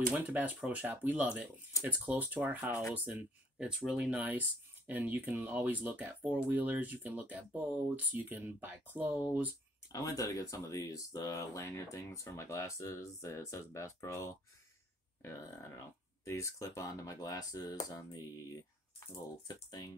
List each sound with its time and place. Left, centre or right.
0.1 s speech: right
3.5 s speech: centre
4.2 s speech: right
9.9 s speech: left
16.3 s speech: left